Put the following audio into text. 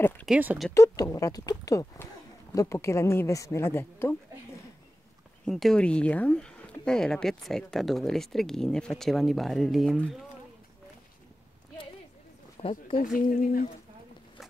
Perché io so già tutto, ho guardato tutto dopo che la Nives me l'ha detto. In teoria è la piazzetta dove le streghine facevano i balli. Qua così.